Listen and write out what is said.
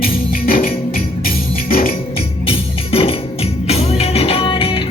(no speech)